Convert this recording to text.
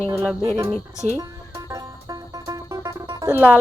এগুলো বেড়ে নিচ্ছি। তো লাল।